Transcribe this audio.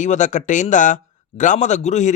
ದೈವದ ಕಟ್ಟೆಯಿಂದ ಗ್ರಾಮದ ಗುರು.